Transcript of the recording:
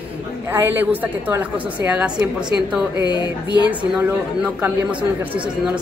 A él le gusta que todas las cosas se hagan 100% bien, si no cambiamos un ejercicio, si no lo